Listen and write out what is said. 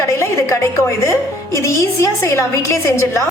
கடையில் இது கிடைக்கும். இது ஈஸியாக செய்யலாம், வீட்லேயே செஞ்சிடலாம்.